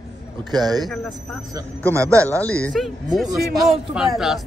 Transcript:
Ok. La spa. Com'è bella lì? Sì, molto bella.